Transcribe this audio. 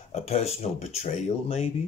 A personal betrayal, maybe?